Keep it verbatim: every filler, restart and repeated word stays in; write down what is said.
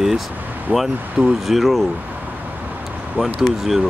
Is one two zero. one two zero.